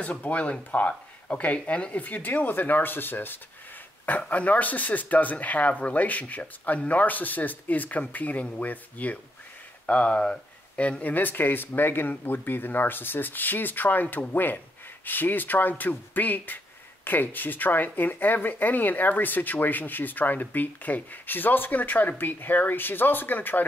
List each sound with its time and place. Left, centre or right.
0.0 s speech: left